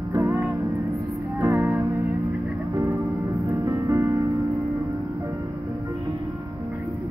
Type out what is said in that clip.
Colors the sky.